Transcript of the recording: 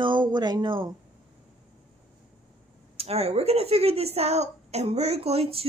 Know what I know. All right, we're going to figure this out, and we're going to